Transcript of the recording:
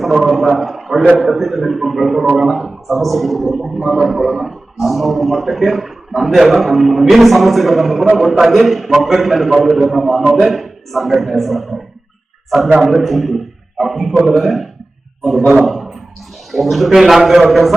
ಹೋಗುವಂತ ಒಳ್ಳೆ ಪ್ರತಿಜ್ಞೆ ಇಟ್ಕೊಂಡು ಬೆಳ್ಕೊಂಡು ಹೋಗೋಣ. ಸಮಸ್ಯೆಗಳು ಕುಂತು ಮಾತಾಡ್ಕೊಳ್ಳೋಣ. ನಮ್ಮ ಮಟ್ಟಕ್ಕೆ ನಂದೇ ಅಲ್ಲ, ನಮ್ಮ ಮೀನು ಸಮಸ್ಯೆಗಳನ್ನು ಕೂಡ ಒಟ್ಟಾಗಿ ಒಗ್ಗಟ್ಟಿನಲ್ಲಿ ಬರಬೇಕು ಅನ್ನೋದೇ ಸಂಘಟನೆಯ ಸಹಕಾರ. ಸಂಘ ಅಂದ್ರೆ ಗುಂಪು. ಆ ಗುಂಪು ಅಂದ್ರೆ ಒಂದು ಬಲ. ಒಬ್ಬರ ಕೈಲಿ ಆಗದೆ ಇರೋ ಕೆಲಸ.